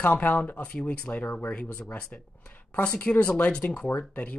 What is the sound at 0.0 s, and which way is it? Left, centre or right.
Speech, left.